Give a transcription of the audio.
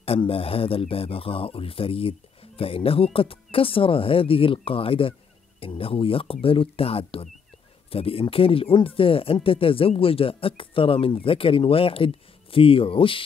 أما هذا الببغاء الفريد فإنه قد كسر هذه القاعدة، إنه يقبل التعدد، فبإمكان الأنثى أن تتزوج أكثر من ذكر واحد في عش.